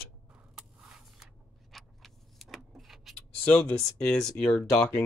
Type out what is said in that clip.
So this is your docking